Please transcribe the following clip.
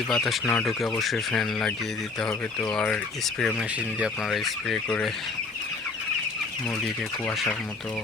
বাতাস না ঢুকে অবশ্যই ফ্যান লাগিয়ে দিতে হবে। তো আর স্প্রে মেশিন দিয়ে আপনারা স্প্রে করে মুরগিকে কুয়াশার মতো।